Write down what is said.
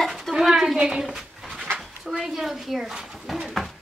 The way to get up here.